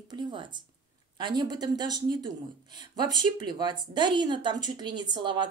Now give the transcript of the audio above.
Плевать. Они об этом даже не думают. Вообще плевать. Дарина там чуть ли не целоваться.